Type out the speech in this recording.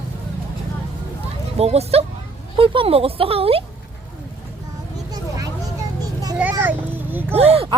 먹었어? 콜팝 먹었어, 하은이? 그래서 이거.